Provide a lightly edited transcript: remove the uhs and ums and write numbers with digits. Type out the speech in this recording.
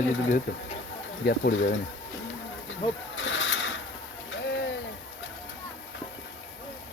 দিলে হতো, গ্যাপ পড়ে যাবে না।